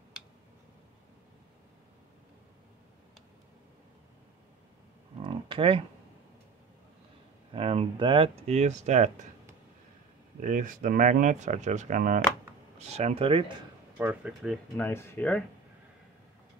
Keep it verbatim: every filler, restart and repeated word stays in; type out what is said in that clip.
Okay, and that is that. This, the magnets are just gonna center it perfectly nice here.